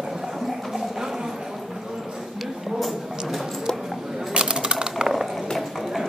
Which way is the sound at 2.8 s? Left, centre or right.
Centre.